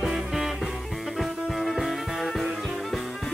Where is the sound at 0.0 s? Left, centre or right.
Centre.